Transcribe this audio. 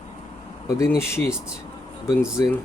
1,6 бензин.